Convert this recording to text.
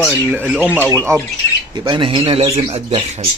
الام أو الاب، يبقى أنا هنا لازم اتدخل.